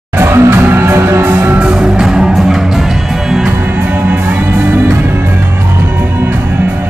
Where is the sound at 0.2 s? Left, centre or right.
Right.